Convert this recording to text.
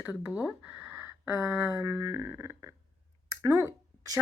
Тут було. Ну,